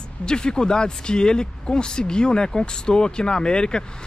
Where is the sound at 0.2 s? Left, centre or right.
Left.